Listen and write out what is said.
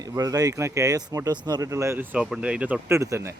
ഇവിടെ ഇരിക്കുന്ന KS Motors എന്ന് പറഞ്ഞിട്ടുള്ള ഒരു ഷോപ്പുണ്ട്, അതിന്റെ തൊട്ടടുത്ത് തന്നെ.